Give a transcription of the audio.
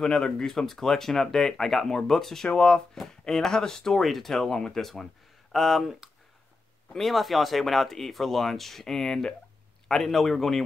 To another Goosebumps collection update. I got more books to show off, and I have a story to tell along with this one. Me and my fiance went out to eat for lunch, and I didn't know we were going.